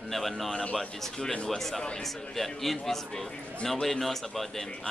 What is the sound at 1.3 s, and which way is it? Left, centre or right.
Speech, centre.